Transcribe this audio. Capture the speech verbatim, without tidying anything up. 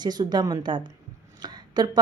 असे सुद्धा म्हणतात. तर.